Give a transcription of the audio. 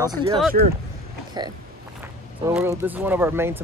Yeah, sure. Okay. So this is one of our main.